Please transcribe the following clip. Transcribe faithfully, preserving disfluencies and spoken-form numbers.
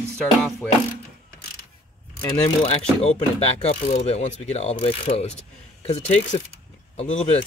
To start off with, and then we'll actually open it back up a little bit once we get it all the way closed, 'cause it takes a, a little bit of